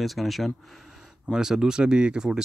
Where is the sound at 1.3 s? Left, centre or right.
Centre.